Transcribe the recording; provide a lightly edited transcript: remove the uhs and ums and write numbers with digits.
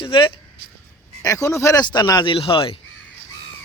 যে এখনো ফেরেশতা নাজিল হয়।